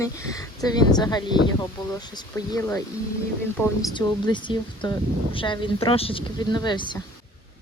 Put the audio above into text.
Це він взагалі його було щось поїло, і він повністю облисів, то вже він трошечки відновився.